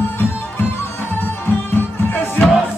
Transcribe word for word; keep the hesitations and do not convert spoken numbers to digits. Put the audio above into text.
It's yours.